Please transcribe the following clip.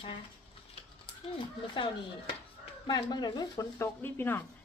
ค่ะ มื้อเช้านี้บ้านเบิ่งแล้วฝนตกดิพี่น้อง